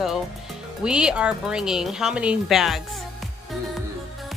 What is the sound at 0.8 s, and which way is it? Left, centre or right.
Speech, centre.